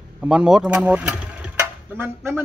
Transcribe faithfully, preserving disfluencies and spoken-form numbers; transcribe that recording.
น้ำมันหมดน้ำมันหมด น้ำมันน้ำมัน